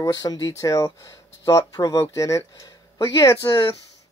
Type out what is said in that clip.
Was some detail thought provoked in it. But yeah, it's a.